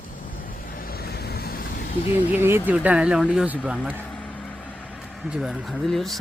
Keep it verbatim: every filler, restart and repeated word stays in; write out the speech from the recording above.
இங்கேயும் இங்கேயும் ஏற்றி விட்டால் நல்லா வந்து யோசிப்பாங்க. இங்கே பாருங்க, அதுலேயே ஒரு.